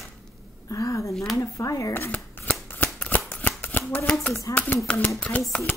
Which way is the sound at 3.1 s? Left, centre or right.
Left.